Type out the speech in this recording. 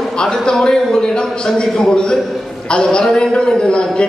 அடுத்த முறை உங்களிடம் சந்திக்கும் பொழுது அது வர வேண்டும் என்று நான்.